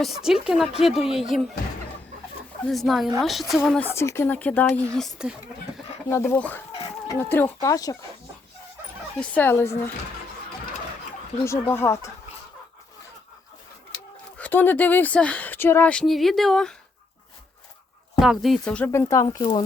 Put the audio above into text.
Стільки накидує їм. Не знаю, на що це вона стільки накидає їсти на двох, на трьох качок і селезня. Дуже багато. Хто не дивився вчорашнє відео? Так, дивіться, вже бентамки он.